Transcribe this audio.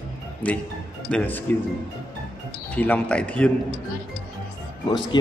Đi, đây là skin gì? Phi Long Tại Thiên. Bộ skin.